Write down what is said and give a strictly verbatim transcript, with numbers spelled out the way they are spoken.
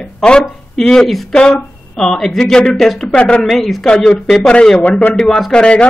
और ये इसका executive test pattern में इसका जो पेपर है ये एक सौ बीस मार्क्स का रहेगा।